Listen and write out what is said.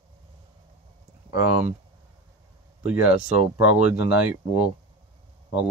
But yeah, so probably tonight I'll